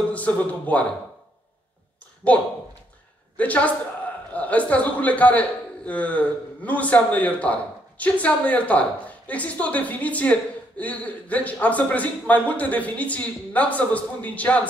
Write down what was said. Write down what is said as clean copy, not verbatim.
Să vă doboare. Bun. Deci astea sunt lucrurile care nu înseamnă iertare. Ce înseamnă iertare? Există o definiție, deci am să prezint mai multe definiții, n-am să vă spun din ce an.